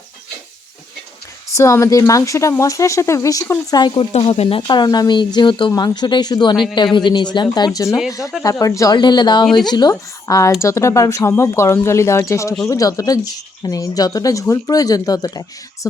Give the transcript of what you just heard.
So আমাদের মাংসটা মশলার সাথে বেশিক্ষণ ফ্রাই করতে হবে না, কারণ আমি যেহেতু মাংসটাই শুধু অনেকটা ভেজে নিয়েছিলাম তার জন্য। তারপর জল ঢেলে দেওয়া হয়েছিল, আর যতটা পার সম্ভব গরম জলই দেওয়ার চেষ্টা করবো, যতটা ঝোল প্রয়োজন ততটাই। সো।